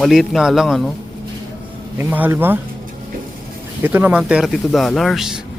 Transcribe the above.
Maliit nga lang ano. Eh, mahal ma. Ito naman $32.